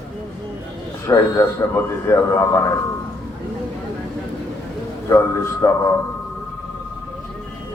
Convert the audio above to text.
শহীদ রাষ্ট্রপতি জিয়াউর রহমানের 40তম।